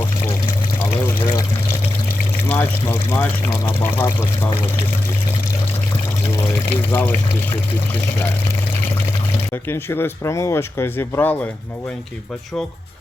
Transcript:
Але вже значно, значно набагато стало чистіше. Можливо, якісь залишки ще підчищає. Закінчилась промивочка, зібрали новенький бачок.